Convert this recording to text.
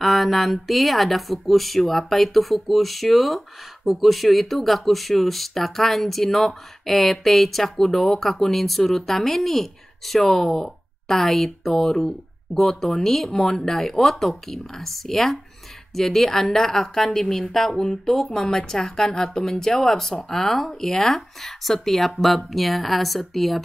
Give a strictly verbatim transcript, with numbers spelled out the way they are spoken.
Uh, nanti ada fukushu. Apa itu fukushu? Fukushu itu gakushu shita kanji no eh, teichakudo o kakunin suru tame ni sho taitoru goto ni mondai o tokimasu ya. Jadi Anda akan diminta untuk memecahkan atau menjawab soal ya, setiap babnya, setiap